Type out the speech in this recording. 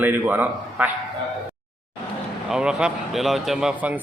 เลยดีกว่าเนาะไป เอาละครับ เดี๋ยวเราจะมาฟัง